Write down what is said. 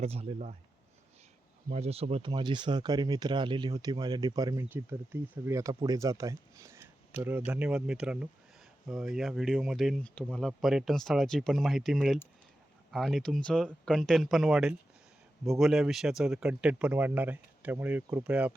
झालेला आहे. माझ्यासोबत माझी सहकारी मित्र आलेली होती माझ्या डिपार्टमेंटची, तर ती सगळी आता पुढे जात आहे. तर धन्यवाद मित्रांनो. या व्हिडिओमध्ये तुम्हाला पर्यटन स्थळाची पण माहिती मिळेल आणि तुमचं कंटेंट पण वाढेल, भूगोल या विषयाचं कंटेंट पण वाढणार आहे. त्यामुळे कृपया.